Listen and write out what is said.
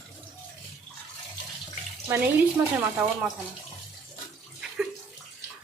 মানে ইলিশ মাছের মাথা, ওর মাথা না।